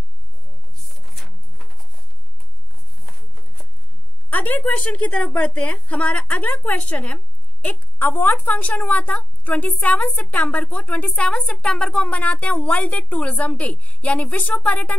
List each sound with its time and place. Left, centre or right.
0.7 s pigeon: centre
3.0 s a sound: centre
4.3 s a woman's voice: left